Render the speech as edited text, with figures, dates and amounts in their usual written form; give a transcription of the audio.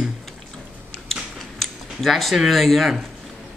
It's actually really good.